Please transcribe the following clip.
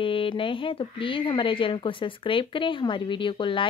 नए हैं तो प्लीज़ हमारे चैनल को सब्सक्राइब करें, हमारी वीडियो को लाइक।